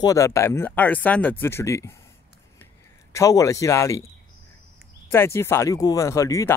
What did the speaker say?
获得23%的支持率，超过了希拉里。在其法律顾问和绿党。